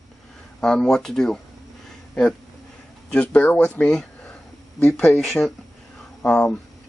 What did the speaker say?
On what to do. Just bear with me, be patient.